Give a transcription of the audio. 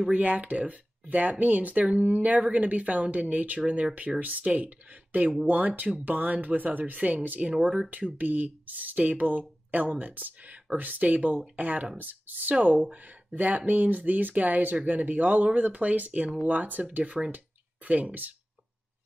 Reactive. That means they're never going to be found in nature in their pure state. They want to bond with other things in order to be stable elements or stable atoms. So that means these guys are going to be all over the place in lots of different things.